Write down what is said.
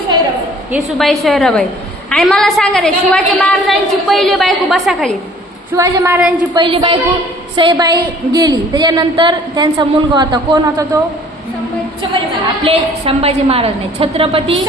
येसुबाई, सोयराबाई. आणि मला सांगा रे, शिवाजी महाराजांची पहिली बायको, बसा खाली. शिवाजी महाराजांची पहिली बायको सईबाई गेली. त्याच्यानंतर त्यांचा मुलगा होता. कोण होता तो? आपले संभाजी महाराज नाही, छत्रपती.